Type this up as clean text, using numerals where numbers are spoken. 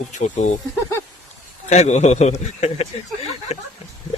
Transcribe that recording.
খুব ছোট। হ্যাঁ গো।